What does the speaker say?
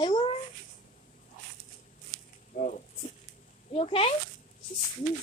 Laura? No. You okay? She's sneezing.